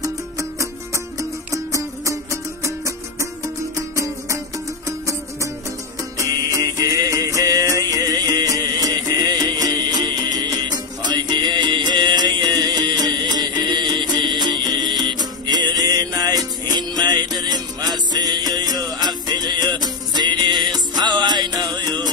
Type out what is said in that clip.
Every night in my dream I see you, I feel you. This is how I know you.